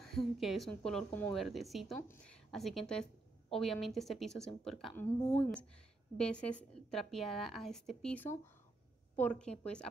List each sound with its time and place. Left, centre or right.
0.0 s a woman's voice: centre